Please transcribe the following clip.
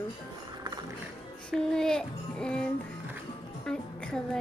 Şimdi arkadaşlar.